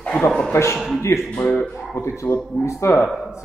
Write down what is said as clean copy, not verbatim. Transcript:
Куда подтащить людей, чтобы вот эти вот места.